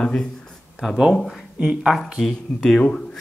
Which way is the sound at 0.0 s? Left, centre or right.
Centre.